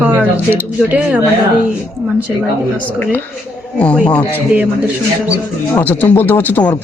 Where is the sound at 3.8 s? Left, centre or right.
Centre.